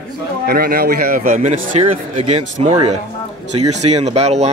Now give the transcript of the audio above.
And right now we have Minas Tirith against Moria. So you're seeing the battle line.